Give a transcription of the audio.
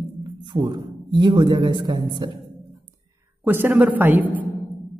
4, ये हो जाएगा इसका answer. Question number 5।